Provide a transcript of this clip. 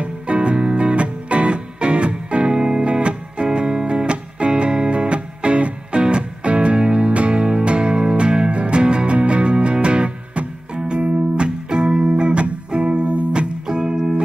(no speech)